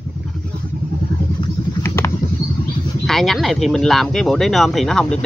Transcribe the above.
Hai nhánh này thì mình làm cái bộ đế nôm thì nó không được.